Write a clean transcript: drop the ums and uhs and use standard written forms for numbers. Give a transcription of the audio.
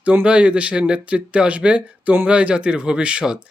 তোমরাই এদেশের নেতৃত্বে আসবে, তোমরাই জাতির ভবিষ্যৎ।